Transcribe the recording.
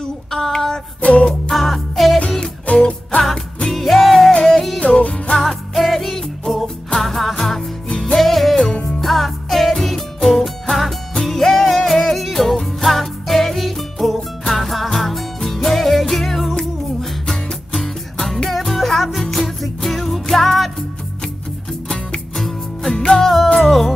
R O I A O I E A O I A O ha ha ha E A O I A O I E A O I A O ha ha ha yeah you. I never have the chance that you got. No.